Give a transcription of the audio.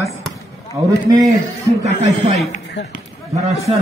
और उसमें दुर्गा का स्पाइक। भरोसा।